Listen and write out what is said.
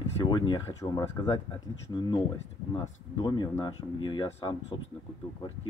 Сегодня я хочу вам рассказать отличную новость. У нас в доме, в нашем, где я сам, собственно, купил квартиру.